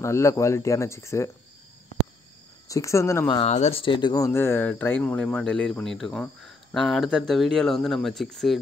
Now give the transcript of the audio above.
நல்ல குவாலிட்டியான six. Six வந்து நம்ம அதர் ஸ்டேட்டுக்கும் வந்து ட்ரெயின் மூலிமா டெலிவரி பண்ணிகிட்ருக்கோம். நான் அடுத்தடுத்த வீடியோவில் வந்து நம்ம சிக்ஸு.